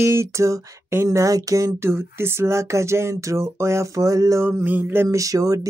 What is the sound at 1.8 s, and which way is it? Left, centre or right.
Speech, right.